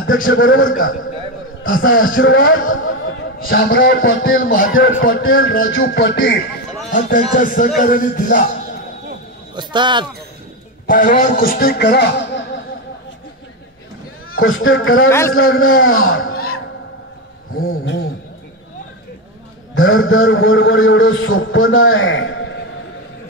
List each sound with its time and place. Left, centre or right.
0.3 s a man's voice: left
1.8 s a man's voice: left
5.7 s music: left
6.9 s a man's voice: left
9.6 s speech: centre
10.9 s a man's voice: left
14.4 s a man's voice: left
15.0 s a man's voice: centre
15.3 s a man's voice: left
17.6 s music: left
19.7 s a man's voice: left